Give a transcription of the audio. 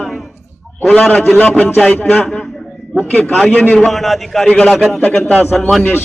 ಕೋಲಾರ ಜಿಲ್ಲಾ ಪಂಚಾಯತ್ನ ಮುಖ್ಯ ಕಾರ್ಯನಿರ್ವಹಣಾಧಿಕಾರಿಗಳಾಗತಕ್ಕಂಥ ಸನ್ಮಾನ್ಯ.